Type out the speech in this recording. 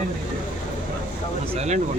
కాబట్టి.